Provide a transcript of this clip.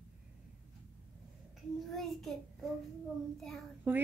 Can you please get both of them down?